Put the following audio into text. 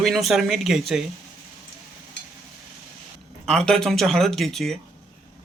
चवीनुसार मीठ घ्यायचं आहे. अर्धा चमचा हळद घ्यायची आहे.